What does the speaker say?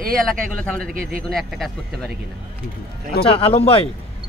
এই এলাকায়গুলো আমরা দেখি যে কোনো একটা কাজ করতে পারি কিনা। আচ্ছা আলম ভাই।